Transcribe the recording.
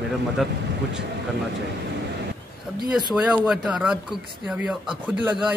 मेरा मदद कुछ करना चाहिए। सब जी ये सोया हुआ था रात को, किसने अभी खुद लगा।